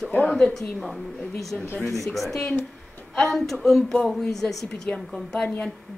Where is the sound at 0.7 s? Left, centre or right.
Centre.